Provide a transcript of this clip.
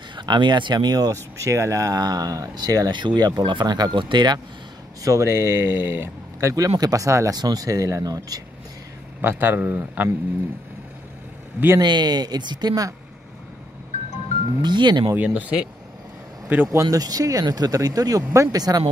Amigas y amigos, llega la lluvia por la franja costera sobre, calculamos que pasada las 11 de la noche. Va a estar, viene el sistema, viene moviéndose, pero cuando llegue a nuestro territorio va a empezar a mover.